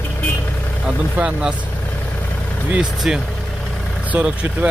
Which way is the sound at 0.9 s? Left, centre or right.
Centre.